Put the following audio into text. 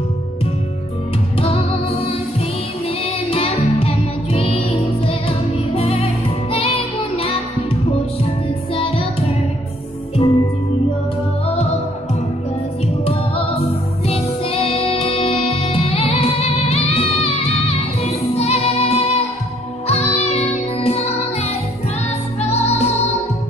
Oh, I'm screaming out, and my dreams will be heard. They will not be pushed aside or burned into your own, 'cause you won't listen. Listen, I am alone at the crossroads.